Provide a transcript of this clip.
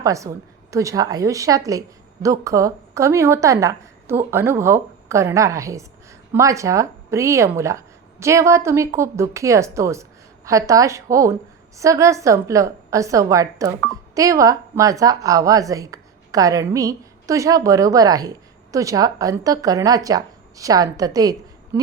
पासून तुझ्या आयुष्यातले दुःख कमी होताना तू अनुभव करणार आहेस. माझ्या प्रिय मुला, जेव्हा तुम्ही खूप दुःखी असतोस, हताश होऊन सगळं संपलं असं वाटतं, तेव्हा माझा आवाज ऐक, कारण मी तुझ्या बरोबर आहे. तुझ्या अंतःकरणाच्या शांततेत.